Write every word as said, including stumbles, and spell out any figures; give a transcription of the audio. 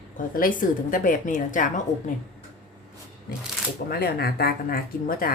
ข่อยก็เลยซื้อถึงแต่แบบนี้ละจ้ามาอบนี่ นี่อบออกมาแล้วหน้าตาก็น่ากินบ่จ้า